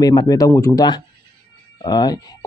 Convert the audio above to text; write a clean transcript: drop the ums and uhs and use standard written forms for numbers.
Bề mặt bê tông của chúng ta. Đấy.